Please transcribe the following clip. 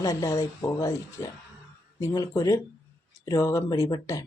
ആളല്ലാതെ പോകാതിരിക്കുക. നിങ്ങൾക്കൊരു രോഗം പിടിപെട്ട്.